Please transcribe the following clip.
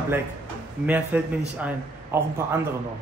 Black. Mehr fällt mir nicht ein. Auch ein paar andere noch.